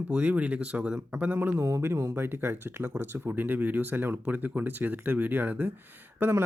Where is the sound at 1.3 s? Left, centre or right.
Right.